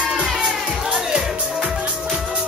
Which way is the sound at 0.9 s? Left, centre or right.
Centre.